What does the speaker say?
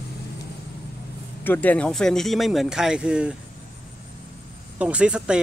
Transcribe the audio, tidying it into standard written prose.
จุดเด่นของเฟรมนี้ที่ไม่เหมือนใครคือ ตรง seat stay.